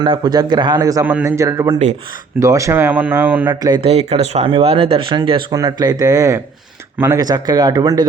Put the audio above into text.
కుజగ్రహానికి సంబంధించినటువంటి దోషం ఏమన్నా ఉన్నట్లయితే ఇక్కడ స్వామివారిని దర్శనం చేసుకున్నట్లయితే మనకి చక్కగా అటువంటి.